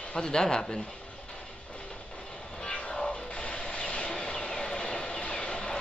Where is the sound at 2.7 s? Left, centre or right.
Left.